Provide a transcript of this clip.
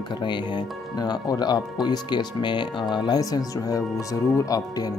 कर रहे हैं और आपको इस केस में लाइसेंस जो है वो ज़रूर ऑब्टेन।